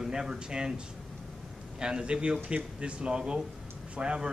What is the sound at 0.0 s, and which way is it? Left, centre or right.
Speech, centre.